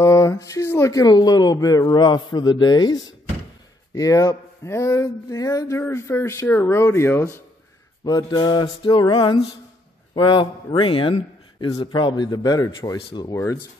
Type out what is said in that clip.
She's looking a little bit rough for the days. Yep, had her fair share of rodeos, but still runs. Well, ran is probably the better choice of the words.